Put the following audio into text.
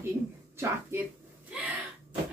Aking jacket.